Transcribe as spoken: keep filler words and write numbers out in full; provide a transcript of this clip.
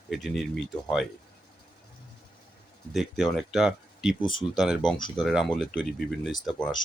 এটি নির্মিত হয়। দেখতে অনেকটা টিপু সুলতানের বংশধরের আমলে তৈরি বিভিন্ন স্থাপনা।